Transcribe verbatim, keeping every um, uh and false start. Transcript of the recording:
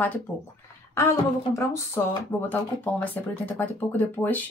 E pouco. Ah, Lu, eu vou comprar um só, vou botar o cupom, vai ser por oitenta e quatro e pouco depois.